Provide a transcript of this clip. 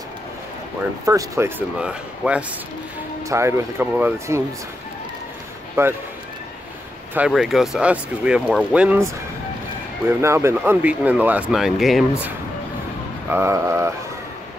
We're in first place in the West, tied with a couple of other teams. But tiebreak goes to us because we have more wins. We have now been unbeaten in the last 9 games.